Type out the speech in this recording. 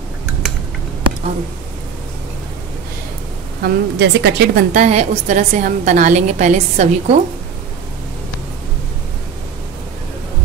और हम जैसे कटलेट बनता है उस तरह से हम बना लेंगे पहले सभी को।